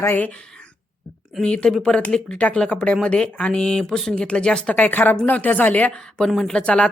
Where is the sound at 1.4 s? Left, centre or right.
Centre.